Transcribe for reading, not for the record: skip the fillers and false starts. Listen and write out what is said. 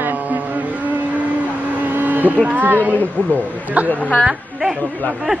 Yung kulo, sino mo yung kulo? Ha? Hindi. Sarap lang.